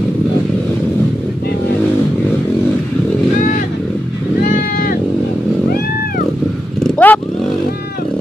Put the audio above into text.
Wop!